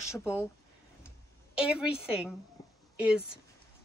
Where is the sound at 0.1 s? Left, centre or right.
Centre.